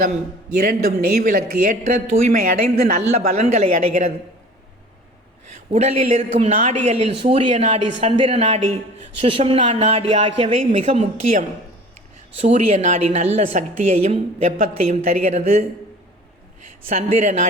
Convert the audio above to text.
இரண்டும் நெய் விளக்கு ஏற்ற தூய்மை அடைந்து நல்ல பலன்களை அடைகிறது. உடலில் இருக்கும் நாடிகளில் சூரிய நாடி, சந்திர நாடி, சுஷும்னா நாடி ஆகியவை மிக முக்கியம். சூரிய நாடி நல்ல சக்தியையும் வெப்பத்தையும் தருகிறது. சந்திர நாடி.